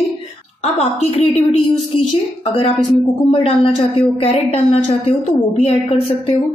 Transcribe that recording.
आप आपकी creativity use कीजिए। अगर आप इसमें कुकुम्बर डालना चाहते हो, कैरेट डालना चाहते हो तो वो भी ऐड कर सकते हो।